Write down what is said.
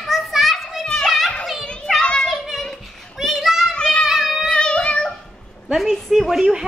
Applesauce with chocolate and protein. We love you. Let me see. What do you have?